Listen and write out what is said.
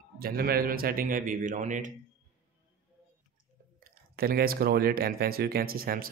General management setting, we will on it. Then guys, scroll it and friends, you can see Samsung.